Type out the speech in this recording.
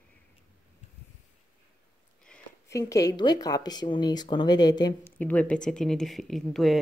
Finché i due capi si uniscono, vedete? I due pezzettini di i due.